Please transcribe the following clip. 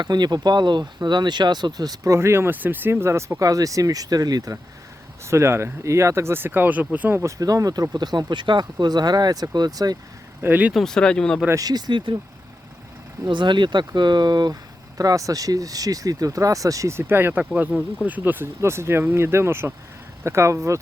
Мені попало на даний час от з прогрівами, з цим всім, зараз показує 7,4 літра соляри. І я так засікав вже по цьому, по спідометру, по тих лампочках, коли загорається, коли цей. Літом в середньому набере 6 літрів. Ну, взагалі так траса 6 літрів, траса 6,5, я так показую. Ну, коротше, досить мені дивно, що така.